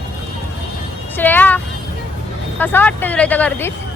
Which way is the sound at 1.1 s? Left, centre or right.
Centre.